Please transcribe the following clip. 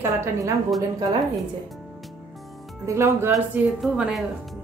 কালারটা নিলাম, golden colour. এই যে দেখলাম গার্লস যেহেতু মানে।